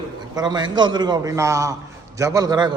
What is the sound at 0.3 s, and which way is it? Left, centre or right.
A man's voice, centre.